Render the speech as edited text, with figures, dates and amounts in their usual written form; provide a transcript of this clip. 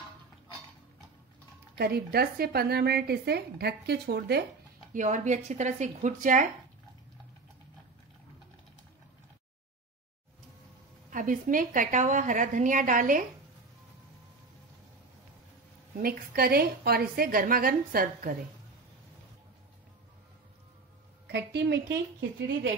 करीब 10 से 15 मिनट इसे ढक के छोड़ दे, ये और भी अच्छी तरह से घुट जाए। अब इसमें कटा हुआ हरा धनिया डालें, मिक्स करें और इसे गर्मा गर्म सर्व करें। खट्टी मीठी खिचड़ी रेडी।